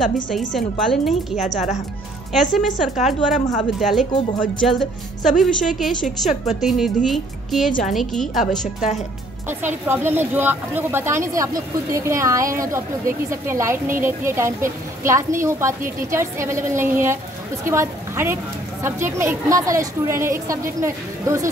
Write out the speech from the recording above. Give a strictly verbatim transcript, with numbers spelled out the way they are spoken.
का भी सही से अनुपालन नहीं किया जा रहा। ऐसे में सरकार द्वारा महाविद्यालय को बहुत जल्द सभी विषय के शिक्षक प्रतिनिधि किए जाने की आवश्यकता है। बहुत सारी प्रॉब्लम है जो आप लोग को बताने से आप लोग खुद देख रहे हैं, आए हैं तो आप लोग देख ही सकते हैं। लाइट नहीं रहती है टाइम पे, क्लास नहीं हो पाती है, टीचर्स अवेलेबल नहीं है। उसके बाद हर एक सब्जेक्ट में इतना सारा स्टूडेंट है, एक सब्जेक्ट में दो सौ।